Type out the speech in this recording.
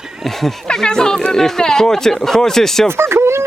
Хоче, щоб.